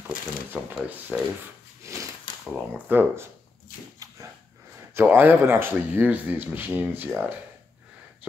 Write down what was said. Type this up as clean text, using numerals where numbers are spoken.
Put them in someplace safe along with those. So I haven't actually used these machines yet. So